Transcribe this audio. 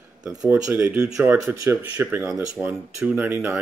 Unfortunately, they do charge for shipping on this one, $2.99.